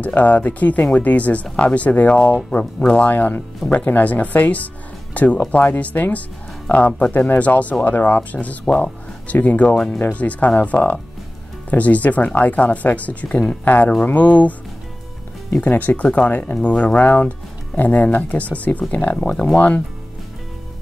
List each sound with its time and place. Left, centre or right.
0.0 s speech: left
3.1 s speech: left
15.5 s speech: left